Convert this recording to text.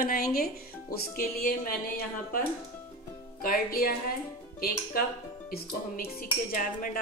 बनाएंगे उसके लिए मैंने यहाँ पर कर्ड लिया है 1 कप। इसको हम मिक्सी के जार में।